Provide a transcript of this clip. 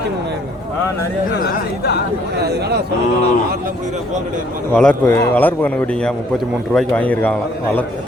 வளர்ப்பு கண்ணுக்குட்டிங்க 33 ரூபாய்க்கு வாங்கியிருக்காங்களாம். வளர்ப்பு.